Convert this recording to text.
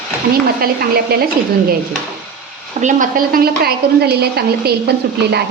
आणि मसाले चांगले आपल्याला शिजवून घ्यायचे. आपला मसाला चांगला फ्राय करून झालेला आहे, चांगलं तेल पण सुटलेलं आहे.